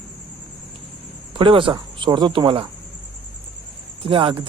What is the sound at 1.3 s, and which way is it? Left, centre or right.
Speech, right.